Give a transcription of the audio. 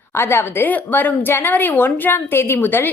அதாவது வரும் ஜனவரி 1ஆம் தேதி முதல்.